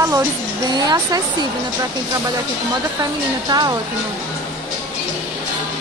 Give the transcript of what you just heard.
Valores bem acessíveis, né? Pra quem trabalha aqui com moda feminina, tá ótimo.